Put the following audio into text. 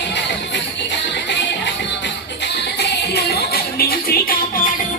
కరుణించి కాపాడు.